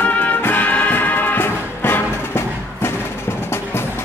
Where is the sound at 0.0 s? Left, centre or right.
Left.